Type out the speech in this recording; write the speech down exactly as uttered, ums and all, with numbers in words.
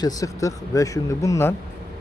Sıktık ve şimdi bundan.